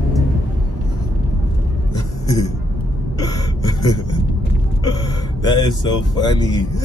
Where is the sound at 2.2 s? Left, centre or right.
Centre.